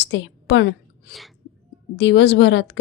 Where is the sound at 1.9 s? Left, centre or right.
Left.